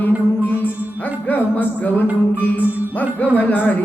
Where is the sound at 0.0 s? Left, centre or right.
Left.